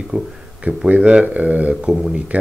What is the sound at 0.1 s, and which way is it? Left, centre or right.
Speech, right.